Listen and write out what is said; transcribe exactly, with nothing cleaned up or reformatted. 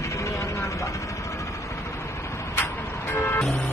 Ini ꯑꯉꯥꯡꯕ꯫